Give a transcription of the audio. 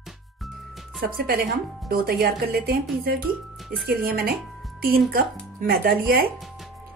सबसे पहले हम डो तैयार कर लेते हैं पिज्जा की। इसके लिए मैंने 3 कप मैदा लिया है।